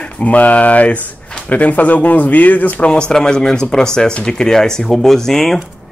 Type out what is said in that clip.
Mas pretendo fazer alguns vídeos para mostrar mais ou menos o processo de criar esse robozinho.